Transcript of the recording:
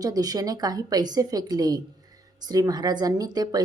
दिशेने काही पैसे फेकले. श्री महाराजांनी ते पैसे.